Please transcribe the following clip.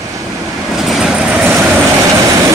(no speech)